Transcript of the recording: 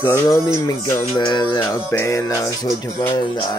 Solo dime que vale la pena, soy.